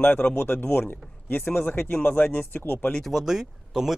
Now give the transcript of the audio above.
Начинает работать дворник. Если мы захотим на заднее стекло полить воды, то мы